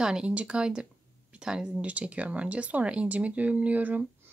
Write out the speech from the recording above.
Tane inci kaydır, bir tane zincir çekiyorum önce. Sonra incimi düğümlüyorum.